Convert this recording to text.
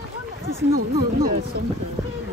这是弄。